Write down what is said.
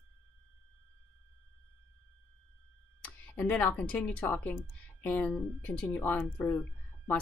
And then I'll continue talking and continue on through my